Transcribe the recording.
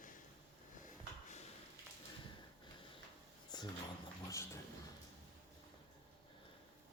Це ванна, бачите.